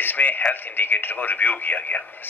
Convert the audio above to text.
इसमें health indicator को review किया गया।